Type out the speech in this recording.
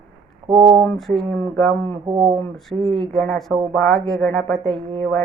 ಓಂ ಶ್ರೀಂ ಗಂ ಓಂ ಶ್ರೀ ಗಣ ಸೌಭಾಗ್ಯ ಗಣಪತಯೇ.